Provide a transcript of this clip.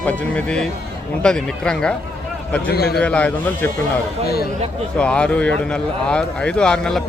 18 ఉంటుంది నిక్రంగా. 18,500 చెప్పున్నారు. సో 6-7 నెలల, 5-6 నెలల.